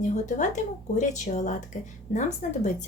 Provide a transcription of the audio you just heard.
Готуватиму курячі оладки. Нам знадобиться